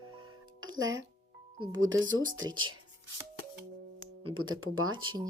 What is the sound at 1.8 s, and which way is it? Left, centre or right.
Speech, right.